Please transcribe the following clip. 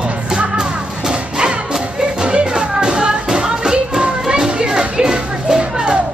And here's the leader of our club on the guitar. Let's hear it here for Tipo.